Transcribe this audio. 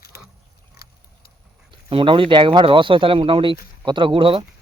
মোটামুটি যদি এক ভাঁড় রস হয় তাহলে মোটামুটি কতটা গুড় হবে?